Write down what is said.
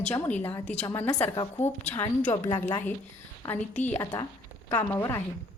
त्यांच्या मुलीला तिच्या मनासारखा खूप छान जॉब लागला आहे आणि ती आता कामावर आहे.